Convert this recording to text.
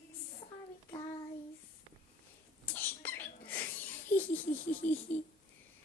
Sorry, guys.